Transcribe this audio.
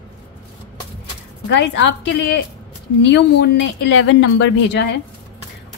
Guys, आपके लिए new moon ने 11 नंबर भेजा है।